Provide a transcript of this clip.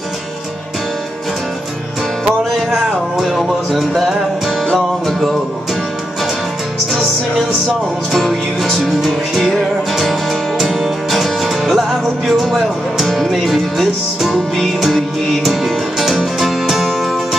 Funny how it wasn't that long ago. Still singing songs for you to hear. Well, I hope you're well. Maybe this will be the year.